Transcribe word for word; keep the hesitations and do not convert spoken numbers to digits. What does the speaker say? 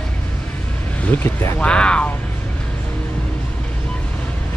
Look at that. Wow.